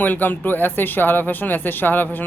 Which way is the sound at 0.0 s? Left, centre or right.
Left.